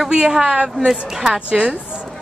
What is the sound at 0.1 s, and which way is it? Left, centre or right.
Speech, centre.